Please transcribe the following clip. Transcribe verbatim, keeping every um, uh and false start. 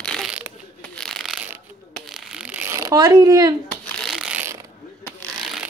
What are you doing?